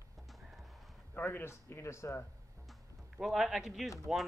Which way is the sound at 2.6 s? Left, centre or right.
Centre.